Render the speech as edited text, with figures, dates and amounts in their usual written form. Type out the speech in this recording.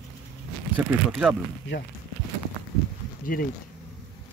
Você apertou aqui já, Bruno? Já. Direita.